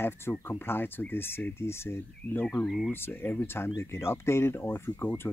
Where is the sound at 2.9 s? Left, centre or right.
Left.